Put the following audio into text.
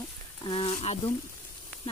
അതും.